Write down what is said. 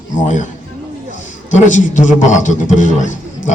Ну а як? До речі, їх дуже багато, не переживайте. Да.